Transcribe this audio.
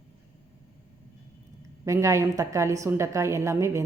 வெங்காயம், தக்காளி, சுண்டைக்காய் எல்லாமே.